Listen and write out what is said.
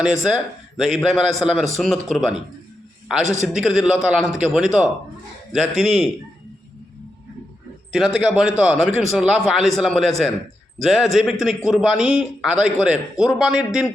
জানিয়েছে যে ইব্রাহিম আলাইহিস সালামের সুন্নত কুরবানি। আয়েশা সিদ্দিকা রাদিয়াল্লাহু তাআলা আনহা থেকে বর্ণিত যে তিনার থেকে বর্ণিত নবী করিম সাল্লাল্লাহু আলাইহি সাল্লাম বলেছেন যে যে ব্যক্তি কুরবানি আদায় করে কুরবানির দিন।